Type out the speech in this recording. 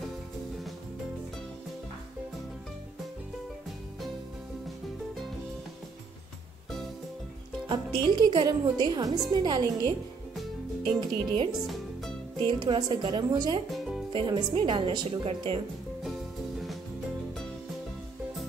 अब तेल के गर्म होते हम इसमें डालेंगे इंग्रेडिएंट्स। तेल थोड़ा सा गर्म हो जाए फिर हम इसमें डालना शुरू करते हैं।